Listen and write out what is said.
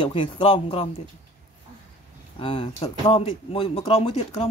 គ្នាក្រោមក្រោមទៀតអាក្រោមទៀតមួយក្រោមមួយទៀតក្រោម។